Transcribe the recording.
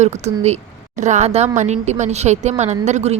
దొరుకుతుంది. రాధ మనింటి మనిషి అయితే మనందరి గురించి.